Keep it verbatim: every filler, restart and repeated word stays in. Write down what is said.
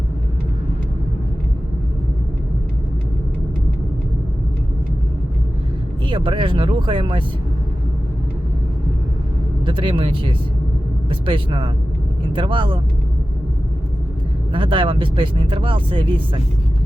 І обережно рухаємось, дотримуючись безпечного інтервалу. Нагадаю вам, безпечний інтервал — це відстань.